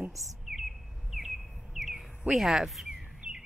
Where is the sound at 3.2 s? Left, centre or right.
Right.